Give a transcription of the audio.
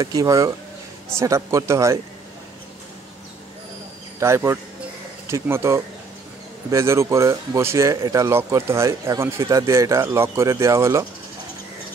কীভাবে set up করতে হয়, ট্রাইপড ঠিকমতো বেজের উপরে বসিয়ে এটা লক করতে হয়। এখন ফিতা দিয়ে এটা লক করে দেওয়া হলো।